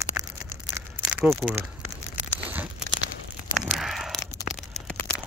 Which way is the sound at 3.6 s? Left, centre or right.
Centre.